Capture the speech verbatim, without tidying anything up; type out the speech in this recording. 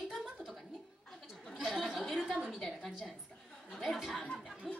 玄関マットとかにね、なんかちょっと見たらなんかウェルカムみたいな感じじゃないですか。ウェルカムみたいなね。